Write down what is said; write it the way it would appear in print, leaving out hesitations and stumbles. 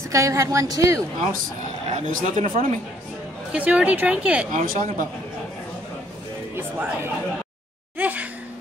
The guy who had one too. There's nothing in front of me. Because you already drank it. I was talking about. He's lying.